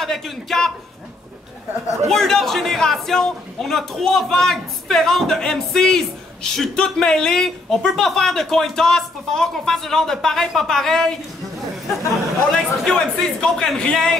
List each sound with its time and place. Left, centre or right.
0.0 s a man's voice: centre
2.0 s a man's voice: centre
12.5 s speech: centre